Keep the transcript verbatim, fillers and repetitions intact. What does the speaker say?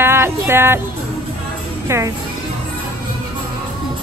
That, that. Okay.